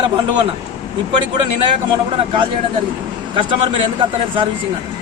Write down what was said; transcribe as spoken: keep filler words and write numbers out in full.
బండ్లు కొన్నా. ఇప్పటికి కూడా నిన్నగాక మొన్న కూడా నాకు కాల్ చేయడం జరిగింది, కస్టమర్ మీరు ఎందుకు వస్తలేరు సర్వీసింగ్ అని.